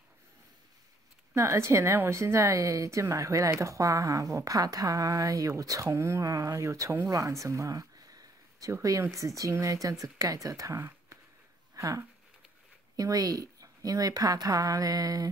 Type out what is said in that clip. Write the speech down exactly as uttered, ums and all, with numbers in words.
那而且呢，我现在就买回来的花哈，我怕它有虫啊，有虫卵什么，就会用纸巾呢这样子盖着它，哈，因为因为怕它呢。